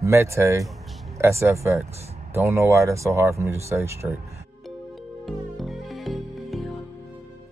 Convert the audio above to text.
Mete SFX. Don't know why that's so hard for me to say straight.